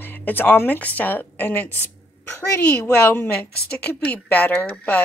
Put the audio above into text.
It's all mixed up and it's pretty well mixed. It could be better, but